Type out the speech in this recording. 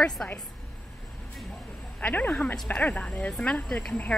First slice. I don't know how much better that is. I'm gonna have to compare.